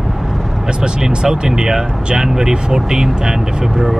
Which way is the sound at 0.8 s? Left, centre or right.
Right.